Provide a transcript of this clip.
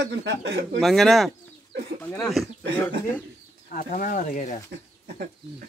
Mangana. Mangana. Atama mara gera.